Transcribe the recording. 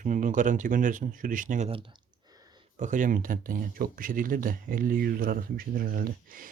Şimdi bunu garantiye gönderirsin. Şu diş ne kadar da. Bakacağım internetten yani. Çok bir şey değildir de 50-100 lira arası bir şeydir herhalde.